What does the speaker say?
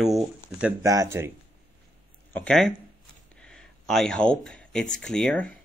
Through the battery. Okay, I hope it's clear.